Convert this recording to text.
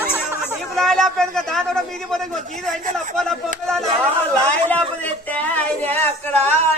నీకు లాయలేకపోయింది కదా, దాంతో మీది పోతే ఇంకో గీది అంటే లప్పో లప్పో మీద. లాయలేకపోతే ఆయన అక్కడ.